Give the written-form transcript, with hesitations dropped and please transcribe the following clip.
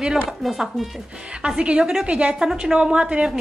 Bien los ajustes. Así que yo creo que ya esta noche no vamos a tener.